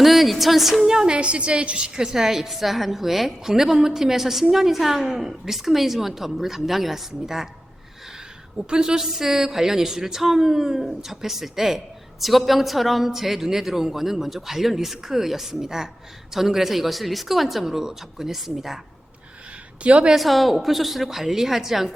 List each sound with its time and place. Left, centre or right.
0.0 s a woman's voice: centre
1.1 s a woman's voice: right
2.1 s a woman's voice: centre
8.5 s a woman's voice: centre
19.8 s a woman's voice: right
20.1 s a woman's voice: centre